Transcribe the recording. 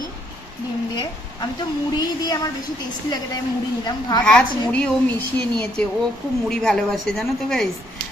ডিম দিয়ে। আমি তো মুড়ি দিয়ে আমার বেশি টেস্টি লাগে, তাই মুড়ি নিলাম। ভাত মুড়ি ও মিশিয়ে নিয়েছে, ও খুব মুড়ি ভালোবাসে জানো তো গাইস।